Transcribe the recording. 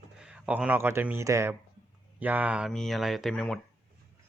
ออกข้างนอกก็จะมีแต่ หญ้ามีอะไรเต็มไปหมด